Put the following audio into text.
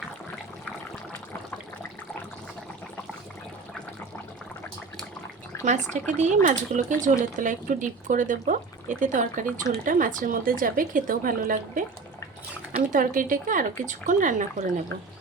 মাছটাকে দিয়ে মাছগুলোকে ঝোলের তলায় একটু ডিপ করে দেব, এতে তরকারির ঝোলটা মাছের মধ্যে যাবে, খেতেও ভালো লাগবে। আমি তরকারিটাকে আরও কিছুক্ষণ রান্না করে নেব।